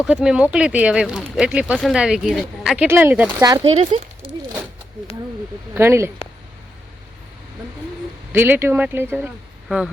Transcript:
વખત મેં મોકલી હતી, હવે એટલી પસંદ આવી ગઈ. આ કેટલા લીધા? ચાર થઈ રહેશે? ગણી લે. રિલેટિવ માટે લઈ જાવ. હા.